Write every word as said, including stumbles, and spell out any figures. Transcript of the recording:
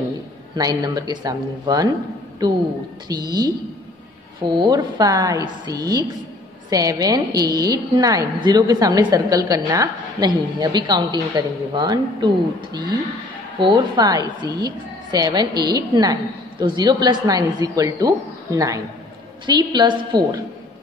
Nine number के सामने one two three four five six seven eight nine. Zero के सामने सर्कल करना नहीं है। अभी काउंटिंग करेंगे, one two three four five six seven eight nine. तो zero plus nine is equal to nine. Three plus four.